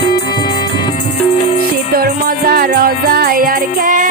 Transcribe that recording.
শীতর মজা রজায় আর।